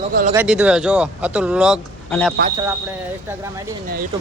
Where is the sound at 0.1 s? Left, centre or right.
Right.